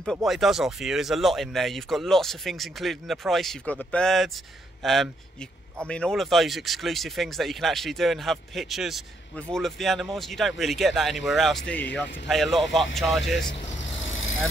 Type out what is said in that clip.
But what it does offer you is a lot in there. You've got lots of things included in the price. You've got the birds, I mean, all of those exclusive things that you can actually do and have pictures with all of the animals. You don't really get that anywhere else, do you? You have to pay a lot of upcharges.